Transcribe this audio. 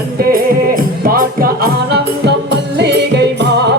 பார்க்க ஆனந்தம் மல்லிகை.